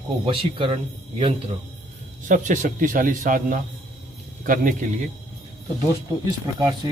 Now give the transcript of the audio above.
को वशीकरण यंत्र सबसे शक्तिशाली साधना करने के लिए। तो दोस्तों इस प्रकार से।